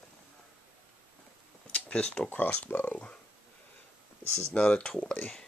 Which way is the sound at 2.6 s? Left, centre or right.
Left.